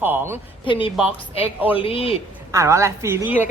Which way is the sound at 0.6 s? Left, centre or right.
Centre.